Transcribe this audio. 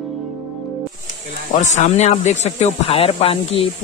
और सामने आप देख सकते हो फायर पान की।